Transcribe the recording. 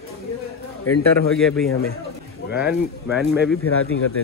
Inter हो गया भाई हमें। वैन में भी फिराती करते।